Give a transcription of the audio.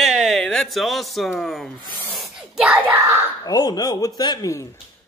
Hey, that's awesome. Dada! Oh no, what's that mean?